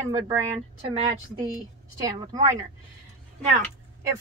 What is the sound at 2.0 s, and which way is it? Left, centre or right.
Speech, centre.